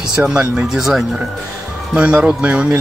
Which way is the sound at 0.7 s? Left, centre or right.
Centre.